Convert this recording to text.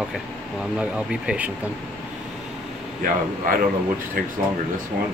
Okay. Well, I'll be patient then. Yeah, I don't know which takes longer, this one.